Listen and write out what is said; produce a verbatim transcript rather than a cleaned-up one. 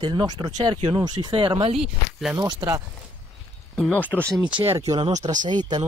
Il nostro cerchio non si ferma lì, la nostra, il nostro semicerchio, la nostra saetta non